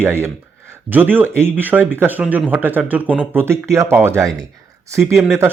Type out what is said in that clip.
যদিও এই বিষয়ে বিকাশ রঞ্জন ভট্টাচার্যর কোনো প্রতিক্রিয়া পাওয়া যায়নি। সিপিএম নেতা।